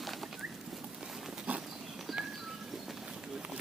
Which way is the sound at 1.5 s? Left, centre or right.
Right.